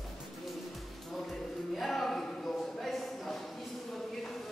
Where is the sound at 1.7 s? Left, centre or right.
Centre.